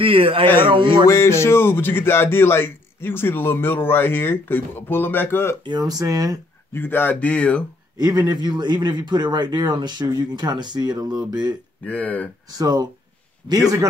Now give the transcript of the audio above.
Hey, I don't he wears shoes, but you get the idea. Like, you can see the little middle right here. Can you pull them back up? You know what I'm saying? You get the idea. Even if you put it right there on the shoe, you can kind of see it a little bit. Yeah. So these are gonna.